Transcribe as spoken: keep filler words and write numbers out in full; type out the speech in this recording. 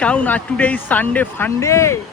কারণ আর today is Sunday funday.